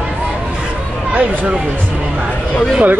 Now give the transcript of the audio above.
Ma io sono questi. Quale?